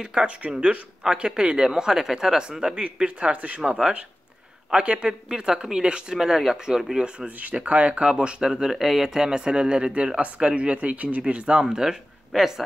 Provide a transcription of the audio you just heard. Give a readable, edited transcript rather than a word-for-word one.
Birkaç gündür AKP ile muhalefet arasında büyük bir tartışma var. AKP bir takım iyileştirmeler yapıyor biliyorsunuz, işte KYK borçlarıdır, EYT meseleleridir, asgari ücrete ikinci bir zamdır vesaire.